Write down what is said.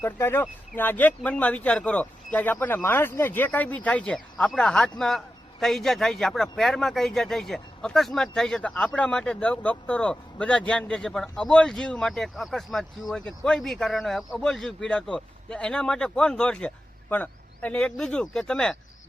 કરતા રહો ને આજે એક મનમાં વિચાર કરો કે આજે આપણને માણસને જે કાંઈ બી થાય છે, આપણા હાથમાં કઈ ઈજા થાય છે, આપણા પેરમાં કઈ ઈજા થાય છે, અકસ્માત થાય છે, તો આપણા માટે ડૉક્ટરો બધા ધ્યાન દે છે. પણ અબોલ જીવ માટે એક અકસ્માત થયું હોય કે કોઈ બી કારણે અબોલ જીવ પીડાતો, તો એના માટે કોણ દોડશે? પણ અને એક બીજું કે તમે